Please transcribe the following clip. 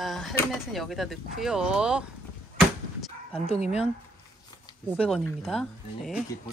헬멧은 여기다 넣고요. 만동이면 500원입니다. 네.